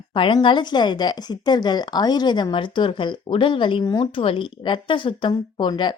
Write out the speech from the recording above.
பழங்காலத்துல இதை சித்தர்கள், ஆயுர்வேத மருத்துவர்கள் உடல் வலி, மூட்டு வலி, இரத்த சுத்தம் போன்ற